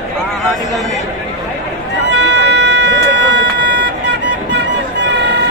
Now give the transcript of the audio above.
हाँ, निकल रहे हैं।